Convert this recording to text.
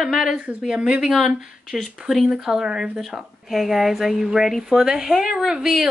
It matters because we are moving on to just putting the color over the top. Okay guys, are you ready for the hair reveal?